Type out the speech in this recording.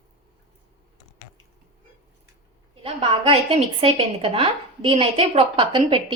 ఇలా బాగా అయితే మిక్స్ అయిపోయింది కదా. దీన్ని అయితే ఇప్పుడు ఒక పక్కన పెట్టి.